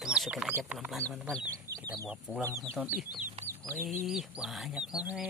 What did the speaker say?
Kita masukin aja pelan-pelan teman-teman. Kita bawa pulang teman-teman. Ih, wih, banyak banget.